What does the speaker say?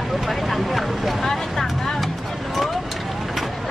ให้ตังค์แล้วไม่รู้